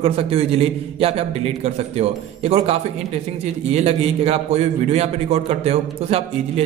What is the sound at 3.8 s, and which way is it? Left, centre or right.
A man's voice, right.